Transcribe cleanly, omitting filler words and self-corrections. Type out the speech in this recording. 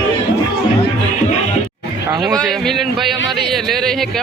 આ શું છે? મિલનભાઈ અમારી ये ले रहे हैं.